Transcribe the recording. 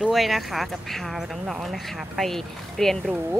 ด้วยนะคะ จะพาน้องๆนะคะ ไปเรียนรู้